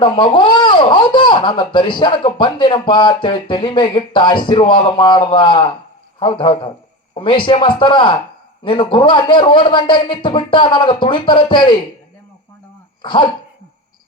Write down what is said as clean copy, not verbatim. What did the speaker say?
ಮಗು. ಹೌದು. ನನ್ನ ದರ್ಶನಕ್ಕೆ ಬಂದೇನಪ್ಪ ಅಂತೇಳಿ ತಲೆ ಮ್ಯಾಗಿಟ್ಟ ಆಶೀರ್ವಾದ ಮಾಡ್ದ. ಹೌದ್ ಹೌದ್ ಹೌದ್. ಉಮೇಶ ಮಾಸ್ತರ, ನಿನ್ನ ಗುರು ಅಲ್ಲೇ ರೋಡ್ ದಂಡ್ಯಾಗ ನಿಂತು ಬಿಟ್ಟ, ನನಗ ತುಳಿತಾರ ಹೇಳಿ. ಹೌದ್.